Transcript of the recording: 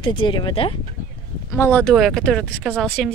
Это дерево, да? Молодое, которое ты сказал, 70.